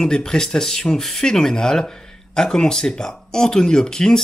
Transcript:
Des prestations phénoménales, à commencer par Anthony Hopkins.